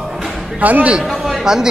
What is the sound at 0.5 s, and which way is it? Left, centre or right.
Speech, right.